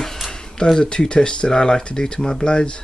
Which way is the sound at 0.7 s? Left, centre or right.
Centre.